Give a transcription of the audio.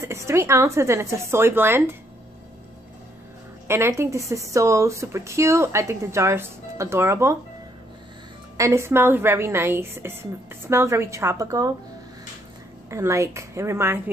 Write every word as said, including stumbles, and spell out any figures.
It's three ounces and it's a soy blend. And I think this is so super cute. I think the jar is adorable. And it smells very nice. It, sm- it smells very tropical. And like, it reminds me